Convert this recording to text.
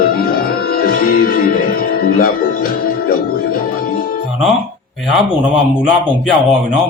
ကြီးဟာတဖြည်းဖြည်းနဲ့မူလပုံစံပျောက်ကွယ်သွားပါပြီ နော်ဘုရားပုံတော့မူလပုံပျောက်သွားပြီနော်။